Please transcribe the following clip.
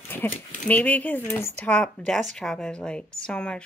Maybe because this top desktop has like so much